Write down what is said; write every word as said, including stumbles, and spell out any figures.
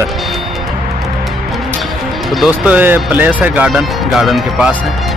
तो दोस्तों ये प्लेस है गार्डन, गार्डन के पास है।